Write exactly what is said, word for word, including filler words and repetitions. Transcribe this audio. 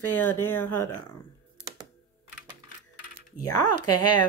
Fell down. Hold on. Y'all could have